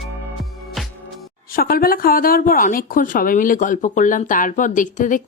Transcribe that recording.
সকালবেলা খাওয়া দাওয়ার পর অনেকক্ষণ সবাই মিলে গল্প করলাম। তারপর দেখতে দেখতে